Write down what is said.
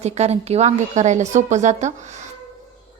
कारण की वांगे करायला सोपं जातं.